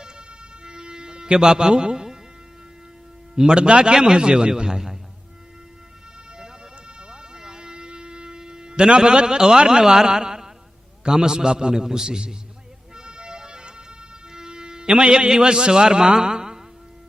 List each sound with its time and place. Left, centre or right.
0.0 s music: right
3.4 s a man's voice: right
7.1 s music: right
11.1 s a man's voice: right
13.0 s music: right
14.3 s a sound: right
15.3 s a man's voice: right